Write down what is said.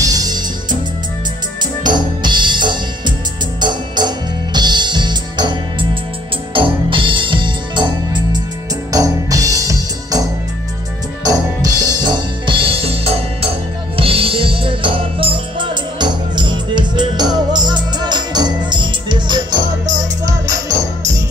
(no speech)